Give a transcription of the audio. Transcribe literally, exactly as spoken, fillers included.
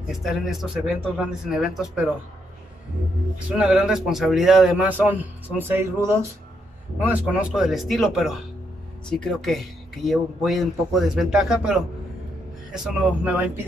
Estar en estos eventos, grandes en eventos, pero es una gran responsabilidad. Además son, son seis rudos. No desconozco del estilo, pero sí creo que, que llevo, voy un poco de desventaja, pero eso no me va a impedir.